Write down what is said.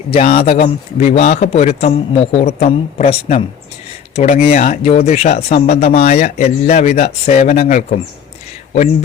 ജാതകം, വിവാഹ പൊരുത്തം, മുഹൂർത്തം, പ്രശ്നം തുടങ്ങിയ ജ്യോതിഷ സംബന്ധമായ എല്ലാവിധ സേവനങ്ങൾക്കും.